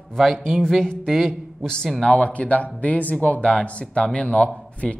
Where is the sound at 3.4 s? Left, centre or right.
Left.